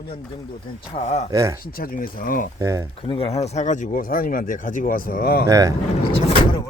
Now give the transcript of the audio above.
5년 정도 된 차, 예. 신차 중에서 예. 그런 걸 하나 사가지고 사장님한테 가지고 와서 예. 이 차를 팔아.